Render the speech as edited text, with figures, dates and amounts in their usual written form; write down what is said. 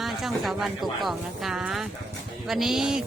ช่องสาวันกกอกนะคะ วันนี้